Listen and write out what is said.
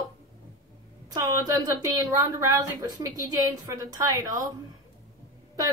So it ends up being Ronda Rousey versus Mickie James for the title. But